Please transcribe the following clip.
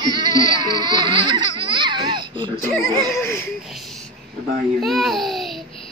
You can't build a I buy you a new one.